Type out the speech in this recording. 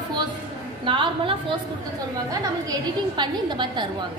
Force நார்மலாக force கொடுக்க சொல்லுவாங்க, நம்மளுக்கு எடிட்டிங் பண்ணி இந்த மாதிரி தருவாங்க.